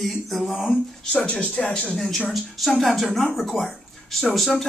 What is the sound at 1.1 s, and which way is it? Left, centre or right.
Speech, left.